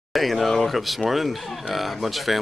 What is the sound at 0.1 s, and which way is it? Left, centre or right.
A man's voice, centre.